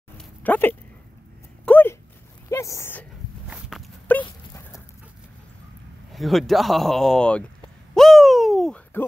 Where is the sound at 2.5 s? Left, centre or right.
Centre.